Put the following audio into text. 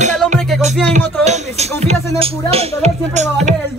Al hombre que confía en otro hombre. Si confías en el jurado, el dolor siempre va a valer el